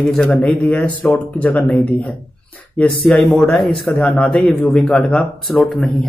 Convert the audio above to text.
की जगह नहीं दी है, स्लॉट की जगह नहीं दी है। ये CI mode है, इसका ध्यान ना दें, ये व्यूइंग कार्ड का स्लॉट नहीं है।